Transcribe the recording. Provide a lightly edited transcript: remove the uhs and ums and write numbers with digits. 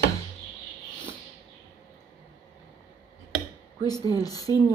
Questo è il segno.